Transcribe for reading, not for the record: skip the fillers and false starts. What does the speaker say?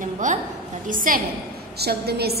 Number 37. शब्द में।